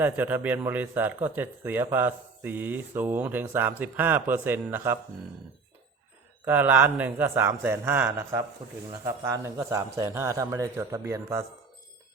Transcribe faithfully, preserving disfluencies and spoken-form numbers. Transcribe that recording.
ได้จดทะเบียนบริษัทก็จะเสียภาษีสูงถึง สามสิบห้าเปอร์เซ็นต์นะครับอืม ก็ล้านหนึ่งก็สามแสนห้านะครับพูดถึงนะครับล้านหนึ่งก็สามแสนห้าถ้าไม่ได้จดทะเบียนภา